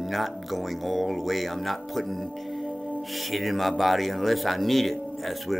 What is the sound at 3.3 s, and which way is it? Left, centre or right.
Speech, centre.